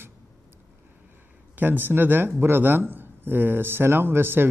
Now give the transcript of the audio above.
Kendisine de buradan selam ve sevgi.